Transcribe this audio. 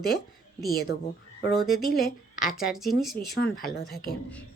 দিয়ে দেবো। রোদে দিলে আচার জিনিস ভীষণ ভালো থাকে।